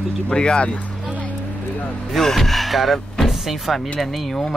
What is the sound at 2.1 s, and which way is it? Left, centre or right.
Speech, centre.